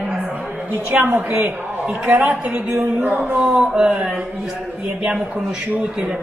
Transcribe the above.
Diciamo che i caratteri di ognuno li abbiamo conosciuti, li